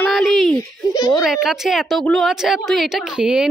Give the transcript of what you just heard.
বানালি, তোর কাছে এতগুলো আছে আর তুই এটা খেয়ে।